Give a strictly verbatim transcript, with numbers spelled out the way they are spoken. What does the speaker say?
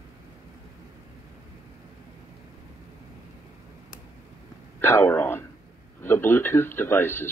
Power on. The Bluetooth device is